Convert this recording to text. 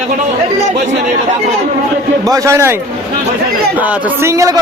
বয়স হয় নাই। আচ্ছা, সিঙ্গেল।